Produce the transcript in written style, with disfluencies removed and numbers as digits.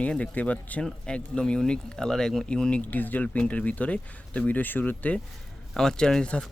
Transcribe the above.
নিয়ে দেখতে পাচ্ছেন একদম ইউনিক কালার, একদম ইউনিক ডিজিটাল প্রিন্টের ভিতরে। তো ভিডিওর শুরুতে আমার চ্যানেল।